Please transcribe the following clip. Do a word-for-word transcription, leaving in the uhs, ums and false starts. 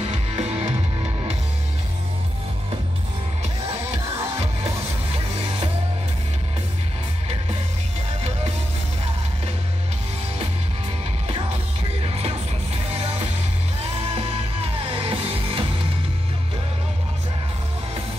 Can't stop the force of creature. If they got those fly. Your freedom's just a straight up lie. You better watch out.